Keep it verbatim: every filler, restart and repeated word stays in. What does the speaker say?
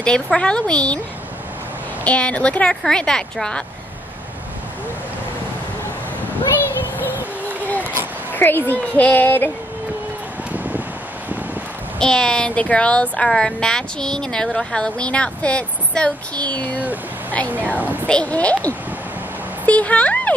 The day before Halloween, and look at our current backdrop. Crazy kid. And the girls are matching in their little Halloween outfits. So cute. I know. Say hey. Say hi.